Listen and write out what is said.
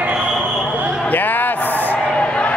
Yes!